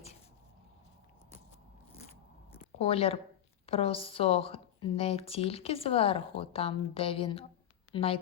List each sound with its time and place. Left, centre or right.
2.7 s a woman's voice: centre